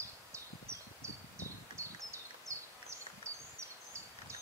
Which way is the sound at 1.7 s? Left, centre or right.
Right.